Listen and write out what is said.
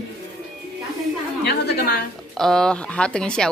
你要喝这个吗？好，等一下。